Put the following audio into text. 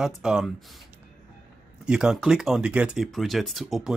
You can click on the get a project to open.